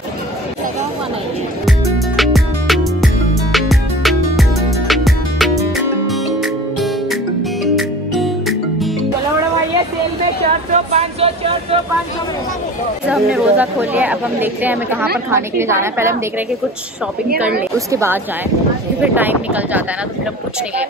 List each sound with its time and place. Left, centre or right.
1.7 s music: centre
10.7 s a sound: right
13.1 s a woman's voice: centre
17.7 s a woman's voice: centre